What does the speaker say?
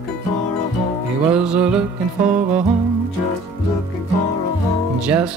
He was looking for a home, just looking for a home. Just.